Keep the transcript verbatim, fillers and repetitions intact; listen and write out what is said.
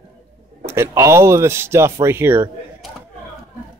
And all of the stuff right here.